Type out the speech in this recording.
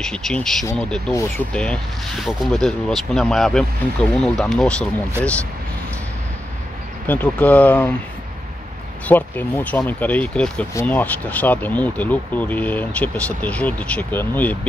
Și unul de 200. După cum vedeți, vă spuneam, mai avem încă unul, dar nu o să-l montez, pentru că foarte mulți oameni care ei cred că cunoaște așa de multe lucruri începe să te judece că nu e bine.